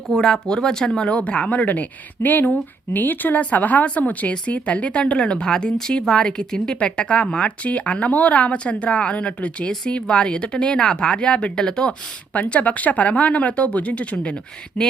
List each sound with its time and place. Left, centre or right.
0.1 s speech: centre
1.0 s speech: left
12.4 s speech: left